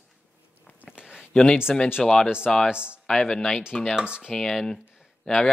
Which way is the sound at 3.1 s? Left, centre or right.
Centre.